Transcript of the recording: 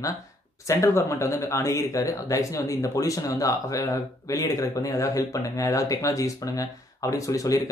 Central government வந்து அணுகியிருக்காரு. தயவு செஞ்சு வந்து இந்த பொல்யூஷனை வந்து வெளியெடுக்கிறதுக்கு வந்து ஏதாவது ஹெல்ப் பண்ணுங்க, ஏதாவது டெக்னாலஜி யூஸ் பண்ணுங்க அப்படின்னு சொல்லியிருக்காரு.